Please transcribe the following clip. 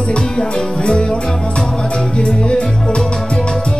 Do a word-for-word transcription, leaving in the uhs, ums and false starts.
C'est d'y arriver en avançant fatigué. Oh, oh, oh.